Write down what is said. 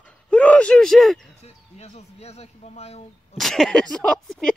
Ruszył się! Znaczy, jeżozwierze chyba mają... Jeżozwierze.